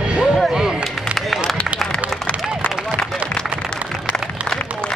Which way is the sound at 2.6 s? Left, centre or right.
Left.